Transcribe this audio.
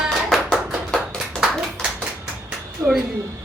તોડી દીધું.